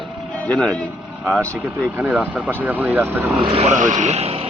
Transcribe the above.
Generally. আর সেক্ষেত্রে এখানে রাস্তার পাশে যখন এই রাস্তা যখন উঁচু করা হয়েছিল।